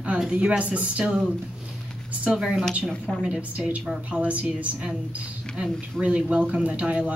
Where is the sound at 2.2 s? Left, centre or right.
Right.